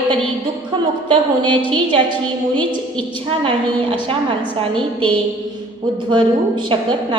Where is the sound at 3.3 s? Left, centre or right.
Right.